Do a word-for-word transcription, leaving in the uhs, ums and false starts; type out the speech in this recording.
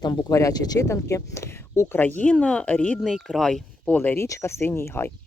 Там букваря чи читанки. Україна, рідний край, поле, річка, синій гай.